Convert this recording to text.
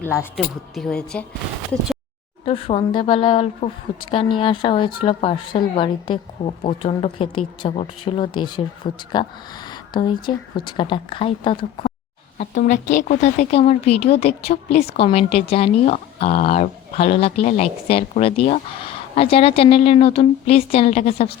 লাস্টে ভর্তি হয়েছে। তো সন্ধেবেলায় অল্প ফুচকা নিয়ে আসা হয়েছিল পার্সেল বাড়িতে, খুব প্রচণ্ড খেতে ইচ্ছা করছিল দেশের ফুচকা। তো এই যে ফুচকাটা খাই ততক্ষণ। আর তোমরা কে কোথা থেকে আমার ভিডিও দেখছো প্লিজ কমেন্টে জানিও, আর ভালো লাগলে লাইক শেয়ার করে দিও। আর যারা চ্যানেলে নতুন প্লিজ চ্যানেলটাকে সাবস্ক্রাইব।